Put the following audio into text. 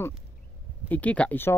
Iki gak iso.